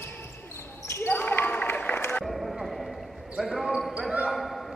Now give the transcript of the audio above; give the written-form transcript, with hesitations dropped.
Bez rąk, bez rąk.